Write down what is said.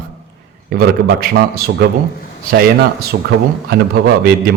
ഇവർക്ക് ഭക്ഷണ സുഖവും ശയന സുഖവും അനുഭവവേദ്യമാണ്.